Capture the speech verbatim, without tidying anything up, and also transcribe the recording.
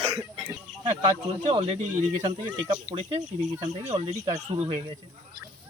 হ্যাঁ, কাজ চলছে অলরেডি। ইরিগেশন থেকে টেক আপ করেছে, ইরিগেশন থেকে অলরেডি কাজ শুরু হয়ে গেছে।